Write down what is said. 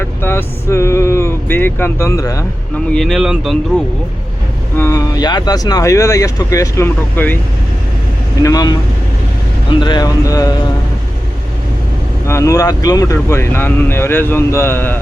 2 ತಾಸು ಬೇಕಂತಂದ್ರೆ ನಮಗೆ ಏನಿಲ್ಲ ಅಂತಂದರೂ 2 ತಾಸು ನಾವು ಹೈವೇದಾಗ ಎಷ್ಟು ಹೋಕ್ಕೇವಿ, ಎಷ್ಟು ಕಿಲೋಮೀಟ್ರ್ ಹೋಕ್ಕೇವಿ ಮಿನಿಮಮ್ ಅಂದರೆ ಒಂದು 110 ಕಿಲೋಮೀಟ್ರ್ ಇಟ್ಕೋರಿ. ನಾನು ಎವರೇಜ್ ಒಂದು.